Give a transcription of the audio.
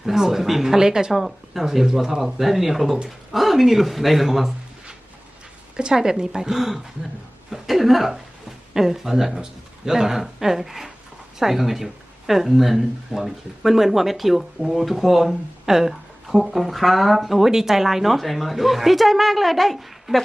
Det här är också fin. อเล็กก็ชอบ Det här var helt bra. Det här är min nya plånbok. Ah, min nya. Nej, den är mammas. ก็ใช่แบบนี้ไป Eller den här då? เออ Ja, den där kan jag också. Jag tar den här. เออ ใช่ Det kan Matthew. เออ มันเหมือนหัวแมทธิว มันเหมือนหัวแมทธิว โอ้ทุกคน เออ ขอบคุณครับ โอ้ยดีใจหลายเนาะ ดีใจมาก ดีใจมากเลยได้แบบ